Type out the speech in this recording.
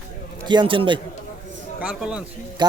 কি আনছেন ভাই? কারকল আনছি।